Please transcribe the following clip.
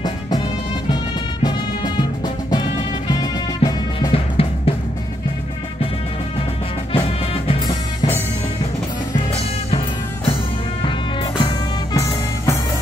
(no speech)